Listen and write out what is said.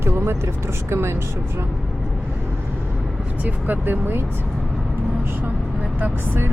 Кілометрів, трошки менше вже. Автівка димить наша, не так сильно.